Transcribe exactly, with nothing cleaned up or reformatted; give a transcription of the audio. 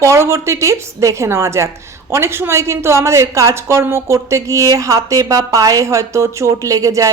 পরবর্তী টিপস দেখে নেওয়া যাক। অনেক সময় কিন্তু আমাদের কাজকর্ম করতে গিয়ে হাতে বা পায়ে হয়তো চোট লেগে যায়।